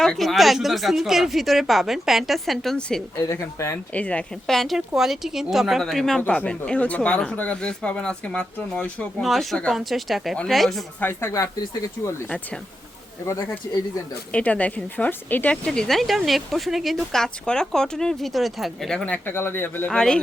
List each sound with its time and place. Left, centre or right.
0.0 s speech: centre
3.2 s speech: left
3.9 s speech: centre
4.4 s speech: centre
6.2 s speech: centre
9.2 s speech: centre
11.3 s speech: left
14.3 s speech: centre
15.6 s speech: centre
19.0 s speech: left
19.9 s speech: centre